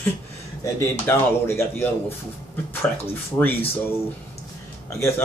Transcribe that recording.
And then download it, got the other one for practically free. So I guess.